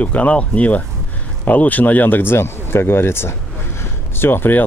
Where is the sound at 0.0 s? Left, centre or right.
Left.